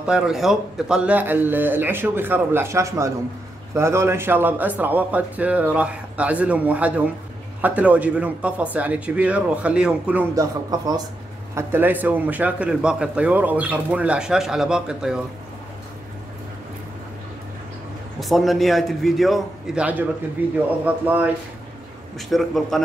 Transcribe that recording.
طير الحب يطلع العشب ويخرب الاعشاش مالهم، فهذول ان شاء الله بأسرع وقت راح اعزلهم وحدهم، حتى لو أجيب لهم قفص يعني كبير واخليهم كلهم داخل قفص حتى لا يسوون مشاكل لباقي الطيور أو يخربون الاعشاش على باقي الطيور. وصلنا لنهاية الفيديو، إذا عجبك الفيديو اضغط لايك واشترك بالقناة.